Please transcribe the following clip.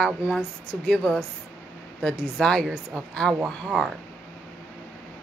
Wants to give us the desires of our heart.